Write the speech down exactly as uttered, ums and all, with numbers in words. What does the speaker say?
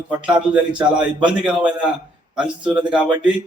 కొట్లాటలు జరిగి చాలా ఇబ్బందికరమైన పరిస్థితి ఉన్నది. కాబట్టి.